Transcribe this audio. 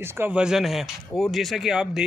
इसका वज़न है। और जैसा कि आप देख